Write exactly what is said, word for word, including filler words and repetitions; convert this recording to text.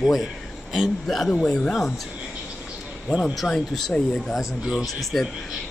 Boy. And the other way around. What I'm trying to say here, guys and girls, is that.